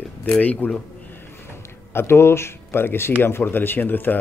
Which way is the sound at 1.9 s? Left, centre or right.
Left.